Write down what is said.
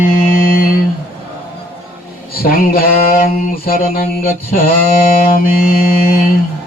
Saṅghaṃ saraṇaṃ gacchāmi.